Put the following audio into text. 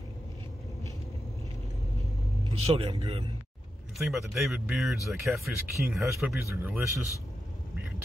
It's so damn good. The thing about the David Beard's Catfish King Hushpuppies, they're delicious. You can